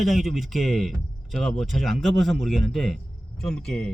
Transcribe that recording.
매장이 좀 이렇게 제가 뭐 자주 안 가봐서 모르겠는데 좀 이렇게.